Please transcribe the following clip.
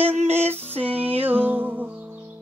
Missing you.